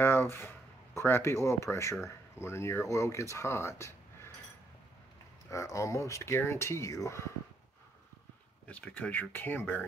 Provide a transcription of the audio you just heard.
Have crappy oil pressure when your oil gets hot, I almost guarantee you it's because your cam bearing.